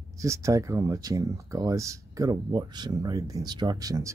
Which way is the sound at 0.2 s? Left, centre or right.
Centre.